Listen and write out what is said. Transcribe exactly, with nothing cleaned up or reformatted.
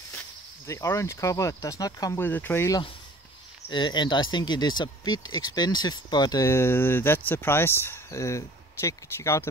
The orange cover does not come with a trailer, uh, and I think it is a bit expensive, but uh, that's the price. Uh, check, check out the